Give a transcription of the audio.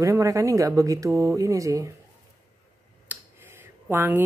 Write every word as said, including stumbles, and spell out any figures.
Sebenarnya mereka ini nggak begitu ini sih, wangi.